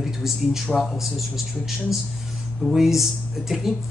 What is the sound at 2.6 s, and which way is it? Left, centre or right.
Speech, centre.